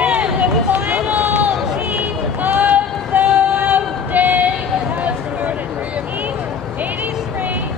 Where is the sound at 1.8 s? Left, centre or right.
Right.